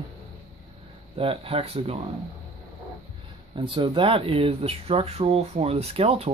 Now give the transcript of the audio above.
that hexagon. And so that is the structural form, the skeletal